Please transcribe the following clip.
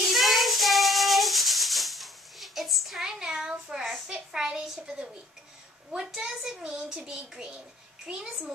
Birthday! It's time now for our Fit Friday tip of the week. What does it mean to be green? Green is more.